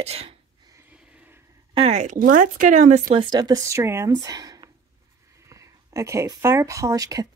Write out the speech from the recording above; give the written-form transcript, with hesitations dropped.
All right, let's go down this list of the strands. Okay, Fire Polish.